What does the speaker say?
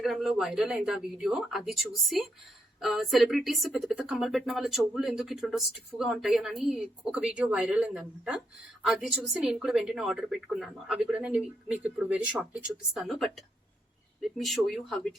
లో వైరల్ అయింది ఆ వీడియో. అది చూసి సెలబ్రిటీస్ పెద్ద పెద్ద కమ్మలు పెట్టిన వాళ్ళ చెవులు ఎందుకు ఇట్లుంటో స్టిఫ్ గా ఉంటాయి అని ఒక వీడియో వైరల్ అయింది అనమాట. అది చూసి నేను కూడా వెంటనే ఆర్డర్ పెట్టుకున్నాను. అవి కూడా నేను మీకు ఇప్పుడు వెరీ షార్ట్లీ చూపిస్తాను. But let me show you how it.